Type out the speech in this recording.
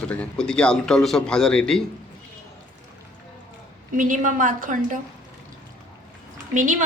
ওদিকে আলু টালু সব ভাজা রেডি। মিনিমাম আধ ঘন্টা মিনিমাম।